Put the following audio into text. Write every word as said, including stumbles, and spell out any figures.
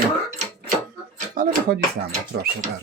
Ale wychodzi samo, proszę bardzo.